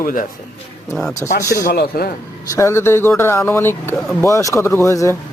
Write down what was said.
সুবিধা আছে। আচ্ছা, পার্সেন্ট ভালো আছে না? সায়াল জাতের এই গরুটার আনুমানিক বয়স কতটুকু হয়েছে?